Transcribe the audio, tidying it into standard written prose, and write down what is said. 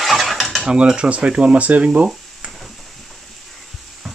I'm going to transfer it to one of my serving bowl.